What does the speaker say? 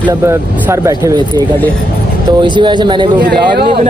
मतलब सर बैठे हुए थे एक आधे, तो इसी वजह से मैंने वो व्लॉग नहीं बनाया।